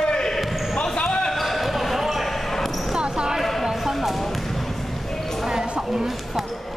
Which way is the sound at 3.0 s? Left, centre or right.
Right.